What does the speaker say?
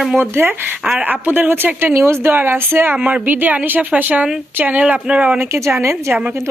মধ্যে। আর আপুদের হচ্ছে একটা নিউজ দেওয়ার আছে, আমার BD Anisha fashion channel আপনারা অনেকে জানেন যে আমার কিন্তু